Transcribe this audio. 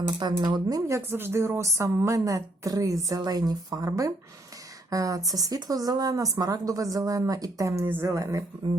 Напевне, одним, як завжди, роса. У мене три зелені фарби. Це світло-зелена, смарагдова зелена і темний зелений.